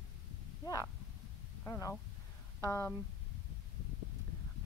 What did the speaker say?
Yeah, I don't know.